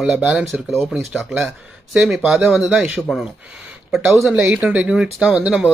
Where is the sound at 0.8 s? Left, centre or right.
Centre.